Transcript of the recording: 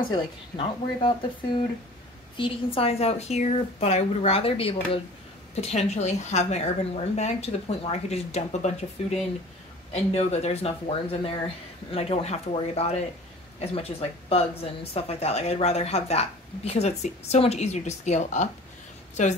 Say like not worry about the food feeding size out here, but I would rather be able to potentially have my Urban Worm bag to the point where I could just dump a bunch of food in and know that there's enough worms in there and I don't have to worry about it as much as like bugs and stuff like that. Like I'd rather have that because it's so much easier to scale up. So I was